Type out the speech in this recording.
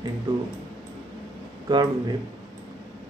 Into Cardumip.